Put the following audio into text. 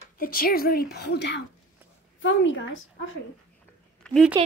The chair's literally pulled out. Follow me, guys. I'll show you. You.